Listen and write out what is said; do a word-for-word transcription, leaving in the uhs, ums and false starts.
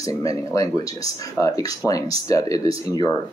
In many languages, uh, explains that it is in your